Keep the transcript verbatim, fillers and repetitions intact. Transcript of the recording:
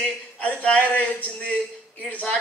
అది తయారై వచ్చింది. వీడు.